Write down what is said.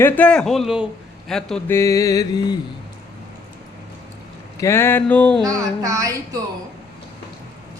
খেতে হলো এত দেরি কেন? না, তাই তো।